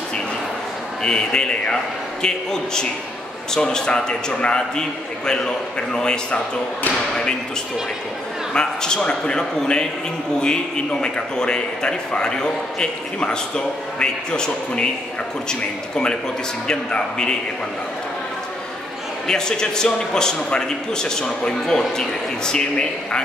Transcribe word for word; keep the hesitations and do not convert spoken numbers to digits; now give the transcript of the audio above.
Dei L E A che oggi sono stati aggiornati e quello per noi è stato un evento storico, ma ci sono alcune lacune in cui il nomenclatore tariffario è rimasto vecchio su alcuni accorgimenti come le protesi impiantabili e quant'altro. Le associazioni possono fare di più se sono coinvolti insieme anche.